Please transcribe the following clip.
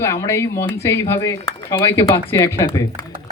আমরা এই মঞ্চে এইভাবে সবাইকে পাচ্ছি একসাথে।